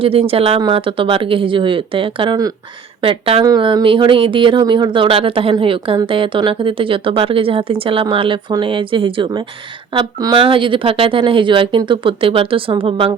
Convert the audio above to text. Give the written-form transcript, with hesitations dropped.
ᱡᱩᱫᱤᱧ ᱪᱟᱞᱟᱜᱼᱟ, ᱢᱟ ᱛᱚᱛᱚ ᱵᱟᱨ ᱜᱮ ᱦᱤᱡᱩᱜ ᱦᱩᱭᱩᱜ ᱛᱟᱭᱟ, ᱠᱟᱨᱚᱱ ᱢᱤᱫ ᱦᱚᱲᱤᱧ ᱤᱫᱤᱭᱮ ᱨᱮᱦᱚᱸ ᱢᱤᱫ ᱦᱚᱲ ᱫᱚ ᱚᱲᱟᱜ ᱨᱮ ᱛᱟᱦᱮᱱ ᱦᱩᱭᱩᱜ ᱠᱟᱱ ᱛᱟᱭᱟ᱾ ᱛᱚ ᱚᱱᱟ ᱠᱷᱟᱹᱛᱤᱨ ᱛᱮ ᱡᱚᱛᱚ ᱵᱟᱨ ᱜᱮ ᱡᱟᱦᱟᱸ ᱛᱤᱧ ᱪᱟᱞᱟᱜᱼᱟ, ᱢᱟ ᱞᱮ ᱯᱷᱳᱱᱟᱭᱟ ᱡᱮ ᱦᱤᱡᱩᱜ ᱢᱮ᱾ ᱟᱨ ᱢᱟ ᱦᱚᱸ ᱡᱩᱫᱤ ᱯᱷᱟᱸᱠᱟᱭ ᱛᱟᱦᱮᱱᱟ ᱦᱤᱡᱩᱜᱼᱟᱭ, ᱠᱤᱱᱛᱩ ᱯᱨᱚᱛᱛᱮᱠ ᱵᱟᱨ ᱛᱚ ᱥᱚᱢᱵᱷᱚᱵ ᱵᱟᱝ᱾